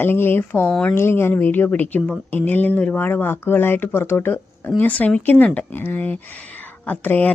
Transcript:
അല്ലെങ്കിൽ ഈ ഫോണിൽ ഞാൻ വീഡിയോ പിടിക്കുമ്പം എന്നിൽ നിന്ന് ഒരുപാട് വാക്കുകളായിട്ട് പുറത്തോട്ട് ഞാൻ ശ്രമിക്കുന്നുണ്ട്. അത്രയേറെ.